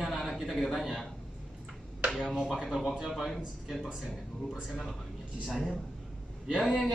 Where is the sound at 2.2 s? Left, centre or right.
Centre.